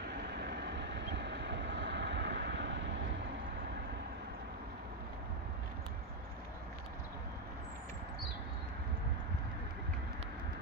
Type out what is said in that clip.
(no speech)